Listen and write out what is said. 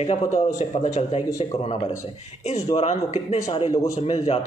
Checkup होता है और उसे पता चलता है कि उसे कोरोना वायरस है। इस दौरान वो कितने सारे लोगों से मिल जाता।